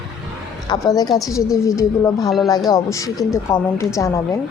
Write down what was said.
আপনাদের কাছে যদি ভিডিওগুলো ভালো লাগে অবশ্যই কিন্তু কমেন্টে জানাবেন।